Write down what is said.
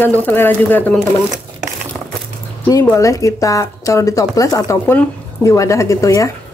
Tergantung selera juga teman-teman. Ini boleh kita taruh di toples ataupun di wadah gitu ya.